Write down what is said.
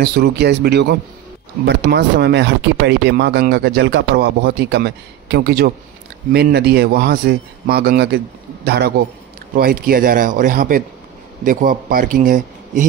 शुरू किया इस वीडियो को। वर्तमान समय में हर की पैड़ी पे माँ गंगा का जल का प्रवाह बहुत ही कम है, क्योंकि जो मेन नदी है वहाँ से माँ गंगा के धारा को प्रवाहित किया जा रहा है। और यहाँ पे देखो आप पार्किंग है, यही।